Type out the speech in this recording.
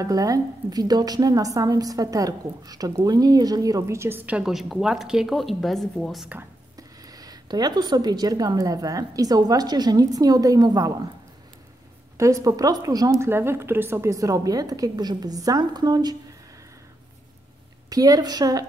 Ragle widoczne na samym sweterku, szczególnie jeżeli robicie z czegoś gładkiego i bez włoska. To ja tu sobie dziergam lewe i zauważcie, że nic nie odejmowałam. To jest po prostu rząd lewych, który sobie zrobię, tak jakby żeby zamknąć pierwsze